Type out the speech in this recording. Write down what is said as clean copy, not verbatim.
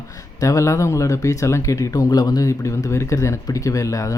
தேவையில்லாத உங்களோட பேச்செல்லாம் கேட்டுக்கிட்டு உங்களை வந்து இப்படி வந்து வெறுக்கிறது எனக்கு பிடிக்கவே இல்லை.